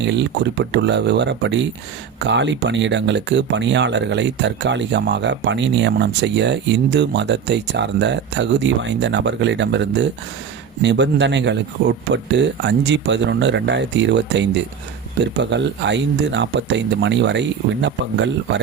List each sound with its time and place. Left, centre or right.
0.0 s speech: right